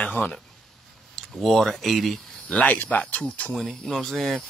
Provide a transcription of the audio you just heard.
Water 80, lights about 220, you know what I'm saying?